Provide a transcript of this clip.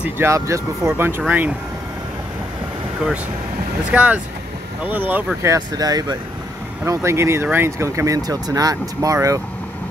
Job just before a bunch of rain. Of course, the sky's a little overcast today, but I don't think any of the rain's gonna come in till tonight and tomorrow.